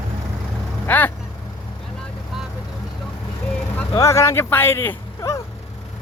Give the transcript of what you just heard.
อ่ะ เดี๋ยวเราจะพาไปดูที่ลงที่เองครับ เออกำลังจะไปดิ.